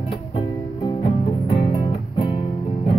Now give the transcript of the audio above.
(no speech)